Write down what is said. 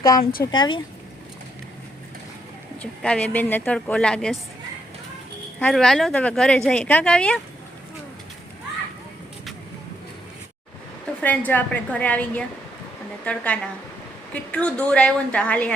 કામ છે કાવ્ય. જો કાવ્ય બેનને તડકો લાગે છે. સારું, હાલો તો હવે ઘરે જઈએ. કા કાવ્ય? તો ફ્રેન્ડ, જો આપણે ઘરે આવી ગયા અને તડકાના કેટલું દૂર આવ્યું ને તો હાલી.